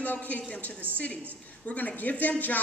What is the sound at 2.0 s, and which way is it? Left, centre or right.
Speech, left.